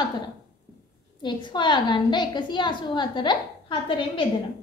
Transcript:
4. X හොයාගන්න 184 4න් බෙදනවා.